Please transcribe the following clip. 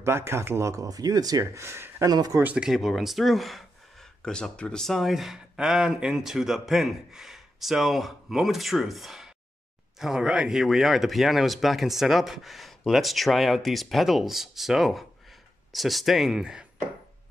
Back catalog of units here. And then of course the cable runs through, goes up through the side and into the pin. So, moment of truth. All right, here we are. The piano is back and set up. Let's try out these pedals. So, sustain.